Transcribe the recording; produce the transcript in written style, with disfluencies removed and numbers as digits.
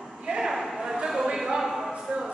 Yeah, well, I took a week off, but still.